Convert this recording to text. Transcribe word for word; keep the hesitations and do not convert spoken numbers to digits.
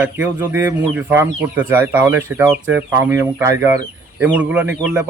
কেউ যদি মুরগির ফার্ম করতে চায় তাহলে সেটা হচ্ছে ফার্মি এবং টাইগার এই মুরগিগুলো নিয়ে করলে।